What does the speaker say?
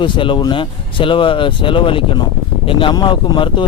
செலவுன்னு செலவழிக்கணும். எங்கள் அம்மாவுக்கு மருத்துவ.